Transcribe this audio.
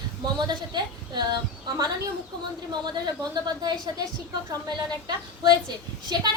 মমতার সাথে, মাননীয় মুখ্যমন্ত্রী মমতা বন্দ্যোপাধ্যায়ের সাথে শিক্ষক সম্মেলন একটা হয়েছে, সেখানে।